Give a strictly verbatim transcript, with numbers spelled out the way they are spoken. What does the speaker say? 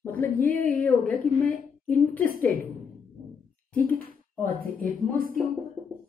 मतलब ये ये हो गया कि मैं इंटरेस्टेड हूँ, ठीक है। और एटमोस के ऊपर।